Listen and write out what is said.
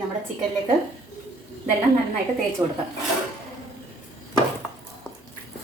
നമ്മുടെ ചിക്കനിലേക്ക് ഇതെല്ലാം നന്നായിട്ട് തേച്ച് കൊടുക്കാം.